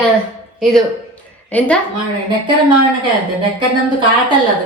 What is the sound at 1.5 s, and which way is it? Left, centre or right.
Speech, centre.